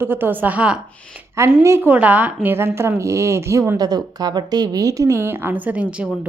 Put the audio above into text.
పుట్టుకతో సహా అన్నీ కూడా నిరంతరం, ఏదీ ఉండదు. కాబట్టి వీటిని అనుసరించి ఉండు.